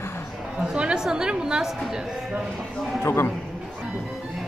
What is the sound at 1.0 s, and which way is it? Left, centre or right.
A woman's voice, centre.